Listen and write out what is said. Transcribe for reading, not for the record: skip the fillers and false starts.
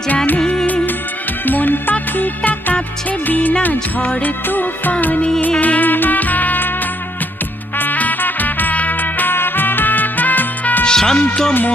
জানে মন পাখিটা কাঁপছে বিনা ঝড় তুফানে। শান্ত।